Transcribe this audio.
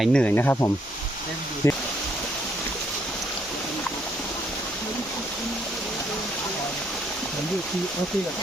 เหนื่อยนะครับผม